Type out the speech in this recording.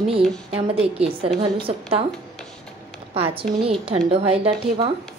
तुम्ही यामध्ये केसर घालू शकता. 5 मिनिट थंड व्हायला ठेवा.